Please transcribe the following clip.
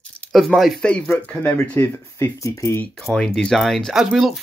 of my favourite commemorative 50p coin designs as we look